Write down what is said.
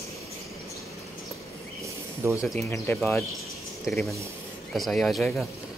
2 से 3 घंटे बाद तकरीबन कसाई आ जाएगा।